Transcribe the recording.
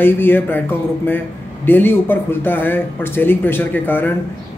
आई हुई है Brightcom group में, डेली ऊपर खुलता है पर सेलिंग प्रेशर के कारण।